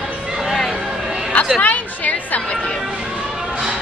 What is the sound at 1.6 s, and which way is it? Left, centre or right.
Chatter, left.